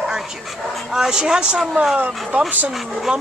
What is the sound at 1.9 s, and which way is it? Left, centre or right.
Speech, right.